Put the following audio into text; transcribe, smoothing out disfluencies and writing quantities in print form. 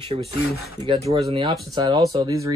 Sure we see you got drawers on the opposite side also. These are